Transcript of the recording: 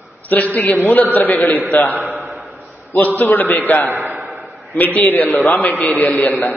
ಸೃಷ್ಟಿಗೆ ಮೂಲದ್ರವ್ಯಗಳಿತ್ತ, ವಸ್ತುಗಳು ಬೇಕಾ, material, raw material ಎಲ್ಲ.